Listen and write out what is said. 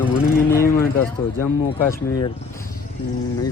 म्हणून मी नेहमी म्हणत असतो, जम्मू काश्मीर.